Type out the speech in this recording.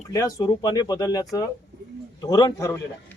कुठल्या स्वरूपाने बदलण्याचं धोरण ठरवलेलं आहे.